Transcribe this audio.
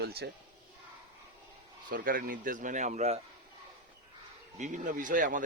চলছে। সরকারের নির্দেশ মেনে আমরা বিভিন্ন বিষয়ে আমাদের।